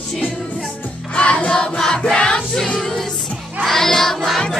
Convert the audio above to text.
Shoes. I love my brown shoes. I love my